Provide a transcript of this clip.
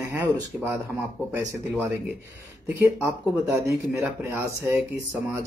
हैं और उसके बाद हम आपको पैसे दिलवा देंगे। देखिए, आपको बता दें कि मेरा प्रयास है कि समाज।